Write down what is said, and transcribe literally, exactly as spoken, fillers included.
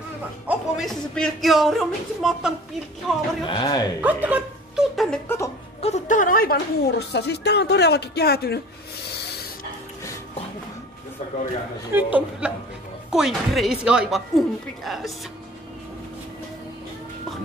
Apua, missä se pilkkihaalari on? Miksi mä oon ottanut pilkkihaalari? Näin. Kattokaa, tuu tänne, kato. Kato, tää on aivan huurussa. Siis tää on todellakin jäätynyt. Nyt on kyllä koivireisi aivan umpikäässä.